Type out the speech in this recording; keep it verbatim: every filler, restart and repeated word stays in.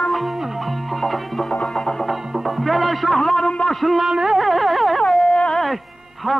Belə şahların başından ey.